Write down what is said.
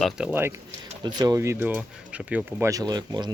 Ставте лайк до цього відео, щоб його побачило як можна.